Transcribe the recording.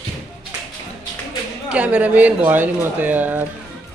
Cameraman भयो नि म त यार।